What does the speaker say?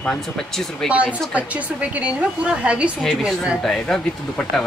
525 रुपए की रेंज का 525 रुपए की रेंज में पूरा हैवी सूट मिल रहा है। सूट आएगा विथ दुपट्टा।